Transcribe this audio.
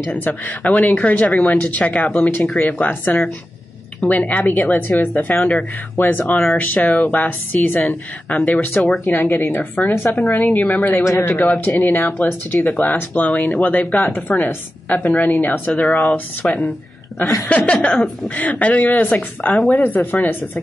So I want to encourage everyone to check out Bloomington Creative Glass Center. When Abby Gitlitz, who is the founder, was on our show last season, they were still working on getting their furnace up and running. Do you remember they would have to go up to Indianapolis to do the glass blowing? Well, they've got the furnace up and running now, so they're all sweating. I don't even know. It's like, what is the furnace? It's like